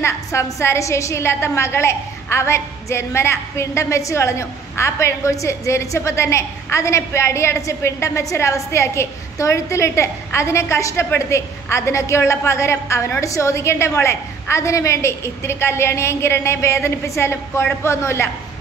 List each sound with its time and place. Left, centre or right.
0.0 s a woman's voice: left